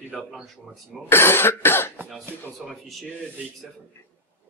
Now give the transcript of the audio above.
La planche au maximum. Et ensuite, on sort un fichier DXF.